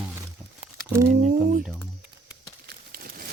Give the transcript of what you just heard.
ครับ โอ้ย แม่นก็มีดอกนึง